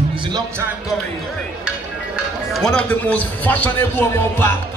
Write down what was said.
It's a long time coming. One of the most fashionable ọmọ ọba.